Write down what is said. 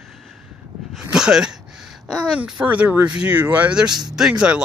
But on further review, there's things I